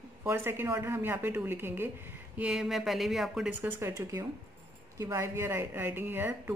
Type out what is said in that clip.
For second order हम यहाँ पे 2 लिखेंगे। ये मैं पहले भी आपको डिस्कस कर चुकी हूँ कि why we are writing here 2।